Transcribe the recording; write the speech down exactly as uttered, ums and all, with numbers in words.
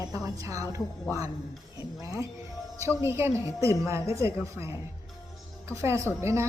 ตอนเช้าทุกวันเห็นไหมโชคดีแค่ไหนตื่นมาก็เจอกาแฟ กาแฟสดด้วยนะ